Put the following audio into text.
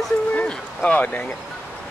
Oh, dang it.